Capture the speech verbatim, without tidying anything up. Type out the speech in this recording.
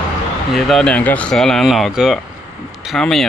遇到两个荷兰老哥，他们也。